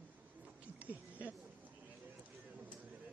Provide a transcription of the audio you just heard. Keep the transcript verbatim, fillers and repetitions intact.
किती?